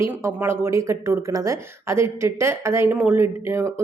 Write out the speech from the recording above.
മുളക് പൊടിയൊക്കെ ഇട്ട് കൊടുക്കുന്നത്. അത് ഇട്ടിട്ട് അത് അതിന്റെ മുകളിൽ.